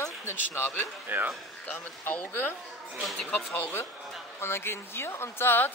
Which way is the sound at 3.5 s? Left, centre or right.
Left.